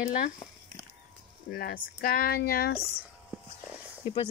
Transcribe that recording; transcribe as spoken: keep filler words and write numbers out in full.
Las cañas. Y pues